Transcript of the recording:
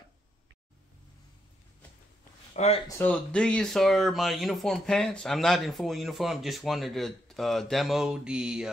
Alright, so these are my uniform pants. I'm not in full uniform. Just wanted to demo the